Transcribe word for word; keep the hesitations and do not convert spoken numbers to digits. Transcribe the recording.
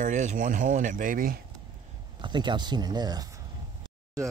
There it is, one hole in it, baby. I think I've seen enough.